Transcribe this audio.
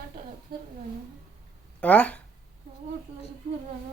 वाटाणा फिरणार. आ? उठलं की फिरणार.